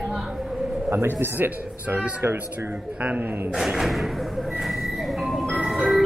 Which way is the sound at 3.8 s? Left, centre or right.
Centre.